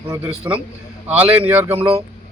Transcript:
పునరుద్ధరిస్తున్నాం. ఆలయ నియోజకవర్గంలో.